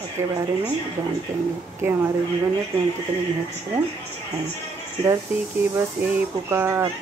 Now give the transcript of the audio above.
के बारे में जानते हैं कि हमारे जीवन में पेड़ कितने महत्वपूर्ण हैं। धरती की बस यही पुकार।